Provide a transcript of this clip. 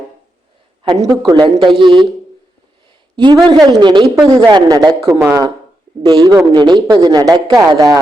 அன்பு குழந்தையே, இவர்கள் நினைப்பதுதான் நடக்குமா? தெய்வம் நினைப்பது நடக்காதா?